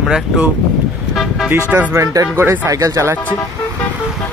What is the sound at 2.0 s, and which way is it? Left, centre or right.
Speech, right.